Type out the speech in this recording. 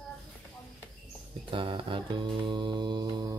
Kita aduk.